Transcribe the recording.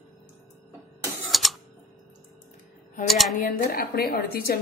હવે આની અંદર આપણે અડધી ચમચી